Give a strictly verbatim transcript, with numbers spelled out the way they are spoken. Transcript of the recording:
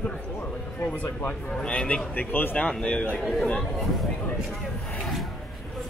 Before, like before it was like black and white. And they they closed down. They like opened it.